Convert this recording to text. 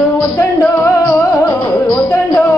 వద్దండో వద్దండో.